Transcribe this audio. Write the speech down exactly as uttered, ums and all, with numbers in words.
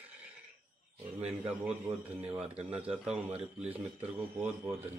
और मैं इनका बहुत बहुत धन्यवाद करना चाहता हूँ। हमारे पुलिस मित्र को बहुत बहुत धन्यवाद।